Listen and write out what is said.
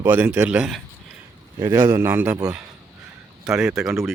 பாதைன்னு தெரில. எதையாவது நான் தான் இப்போ தடயத்தை கண்டுபிடிக்க.